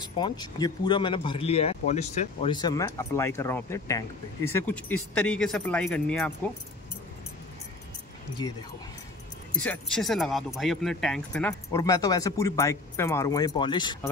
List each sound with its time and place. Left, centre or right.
0.0 s speech: centre
2.5 s speech: centre
9.5 s speech: centre
11.7 s speech: centre